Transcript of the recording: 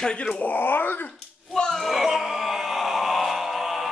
Can I get a warg? Whoa!